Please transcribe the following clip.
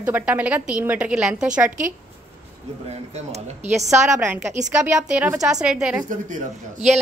दुपट्टा मिलेगा, 3 मीटर की लेंथ है शर्ट की। ये ब्रांड का माल है, ये सारा ब्रांड का। इसका भी आप 1350 रेट दे रहे हैं। इसका भी 1350। ये।